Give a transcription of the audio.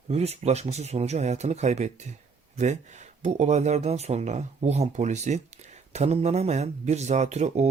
Virüs bulaşması sonucu hayatını kaybetti ve bu olaylardan sonra Wuhan polisi tanımlanamayan bir zatürre.